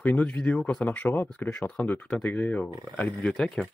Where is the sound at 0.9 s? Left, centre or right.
Left.